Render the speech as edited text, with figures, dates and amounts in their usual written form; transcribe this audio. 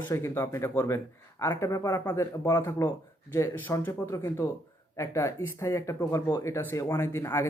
অবশ্যই কিন্তু আপনি এটা করবেন। আর একটা ব্যাপার আপনাদের বলা থাকলো যে সঞ্চয়পত্র কিন্তু একটা স্থায়ী একটা প্রকল্প, এটা সে অনেকদিন আগে।